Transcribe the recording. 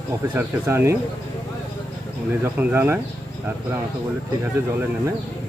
অফিসারকে জানি, উনি যখন জানায় তারপরে আমাকে বললে ঠিক আছে জলে নেমে।